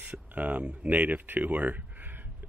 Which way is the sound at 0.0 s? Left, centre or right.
Right.